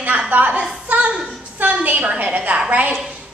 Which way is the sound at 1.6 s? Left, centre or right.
Right.